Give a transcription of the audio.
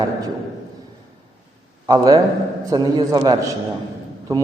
Але це не є завершення.